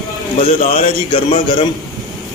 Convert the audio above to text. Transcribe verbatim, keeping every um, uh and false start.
मज़ेदार है जी, गर्मा गर्म।